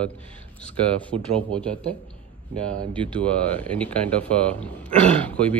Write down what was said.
उसका foot drop हो जाता है due to any kind of कोई भी।